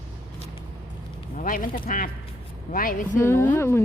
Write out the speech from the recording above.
เอาไว้มันจะขาด ไว้ไว้ซื้อหนู มึง